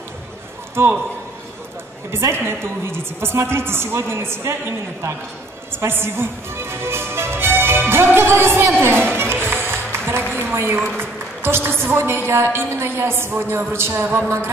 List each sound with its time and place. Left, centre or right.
0.8 s a woman's voice: right
2.0 s a woman's voice: right
5.7 s music: right
10.3 s a sound: right
11.0 s a woman's voice: right